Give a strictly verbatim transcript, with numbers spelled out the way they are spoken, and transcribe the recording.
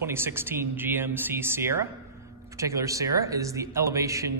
twenty sixteen G M C Sierra. Particular Sierra is the Elevation.